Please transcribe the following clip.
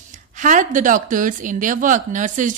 Help the doctors in their work. Nurses.